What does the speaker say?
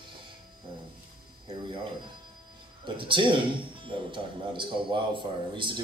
Here we are. But the tune that we're talking about is called Wildfire. We used to do